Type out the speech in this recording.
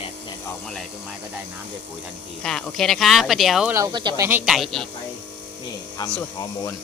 แดดออกเมื่อไหร่ต้นไม้ก็ได้น้ำได้ปุ๋ยทันที ค่ะ โอเคนะคะประเดี๋ยวเราก็จะไปให้ไก่อีก ไปนี่ทำฮอร์โมน